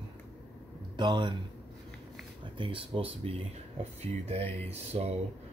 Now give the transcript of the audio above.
done. I think it's supposed to be a few days, so.